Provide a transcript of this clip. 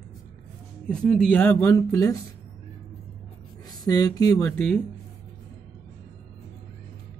इसमें दिया है 1 प्लस सेक ए बटे।